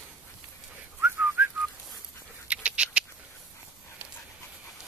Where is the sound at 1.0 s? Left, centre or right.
Right.